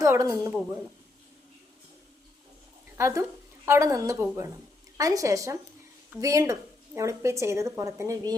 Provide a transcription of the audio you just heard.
അവിടെ നിന്ന് പോവുകയാണ്. അതും അവിടെ നിന്ന് പോവുകയാണ്. അതിനുശേഷം വീണ്ടും നമ്മളിപ്പോൾ ചെയ്തതുപോലെ തന്നെ.